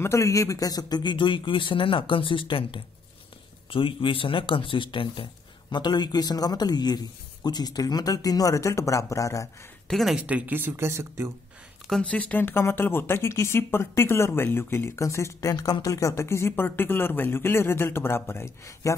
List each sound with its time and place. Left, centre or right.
0.0 s speech: left
9.8 s speech: centre
10.2 s speech: right
12.0 s speech: centre; by 15.5 s left
15.5 s speech: left
18.7 s speech: left